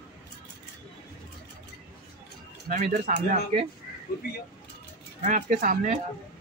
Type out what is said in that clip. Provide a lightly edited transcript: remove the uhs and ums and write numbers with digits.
Ma'am इधर सामने आपके, मैम आपके सामने।